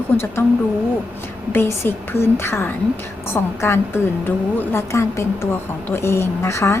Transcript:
คุณจะต้องรู้basic พื้นฐานของการตื่นรู้และการเป็นตัวของตัวเองนะคะ